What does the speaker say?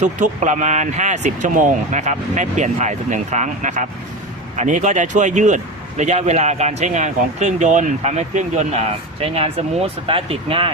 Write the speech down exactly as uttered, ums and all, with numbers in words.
ทุกๆประมาณ ห้าสิบ ชั่วโมงนะครับ ให้เปลี่ยนถ่ายหนึ่งครั้งนะครับ อันนี้ก็จะช่วยยืดระยะเวลาการใช้งานของเครื่องยนต์ทำให้เครื่องยนต์ใช้งาน smooth สตาร์ทติดง่าย